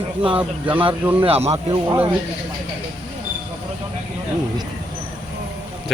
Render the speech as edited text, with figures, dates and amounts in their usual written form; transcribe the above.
না জানার জন্যে আমাকেও বলেনি।